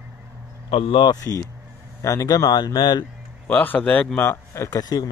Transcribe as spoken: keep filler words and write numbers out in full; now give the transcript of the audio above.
الله فيه. يعني جمع المال وأخذ يجمع الكثير.